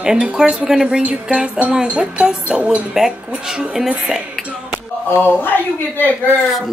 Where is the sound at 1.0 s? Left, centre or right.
Right.